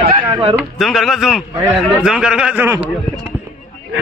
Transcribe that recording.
Zoom करूंगा, zoom zoom करूंगा, zoom.